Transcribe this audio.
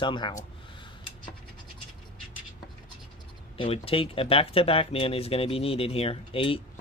Somehow. It would take a back-to-back, man, is going to be needed here. 8.